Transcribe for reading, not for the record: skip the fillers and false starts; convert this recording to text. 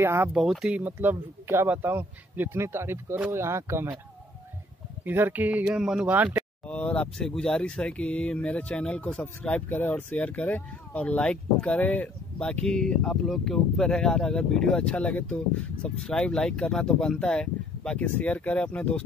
यहाँ बहुत ही मतलब क्या बताऊँ, जितनी तारीफ़ करो यहाँ कम है। इधर की ये मनुभान। और आपसे गुजारिश है कि मेरे चैनल को सब्सक्राइब करें और शेयर करें और लाइक करें। बाकी आप लोग के ऊपर है यार, अगर वीडियो अच्छा लगे तो सब्सक्राइब लाइक करना तो बनता है, बाकी शेयर करें अपने दोस्तों।